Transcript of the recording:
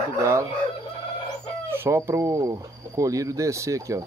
Do galo, só pro colírio descer aqui, ó.